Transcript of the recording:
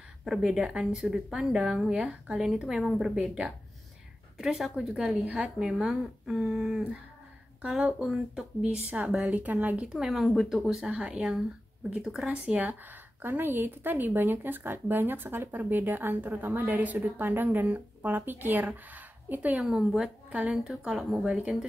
Perbedaan sudut pandang ya, kalian itu memang berbeda. Terus aku juga lihat memang kalau untuk bisa balikan lagi itu memang butuh usaha yang begitu keras ya, karena ya itu tadi, banyak sekali perbedaan, terutama dari sudut pandang dan pola pikir. Itu yang membuat kalian tuh kalau mau balikan tuh.